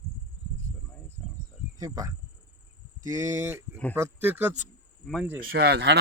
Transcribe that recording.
तसं नाही सांगायला. हे पहा, ते प्रत्येकच म्हणजे झाडा.